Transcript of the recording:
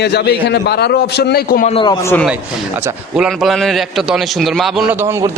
যাবে, এখানে বাড়ারও অপশন নাই, কমানোর অপশন নাই। আচ্ছা, উলান পালানের একটা তো অনেক সুন্দর, মা বোনরা দহন করতে।